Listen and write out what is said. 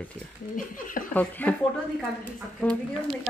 हो गया। मैं फोटो निकालूंगी सबके, वीडियो निकाल।